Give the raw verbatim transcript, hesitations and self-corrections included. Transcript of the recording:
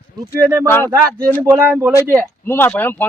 રૂપિયો નહીં મળે, જા, જેને બોલાવે એને બોલાવી દે. હું મારા ભાઈને ફોન.